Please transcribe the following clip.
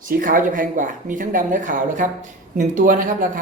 สีขาวจะแพงกว่า มีทั้งดำและขาวนะครับ1ตัวนะครับราคา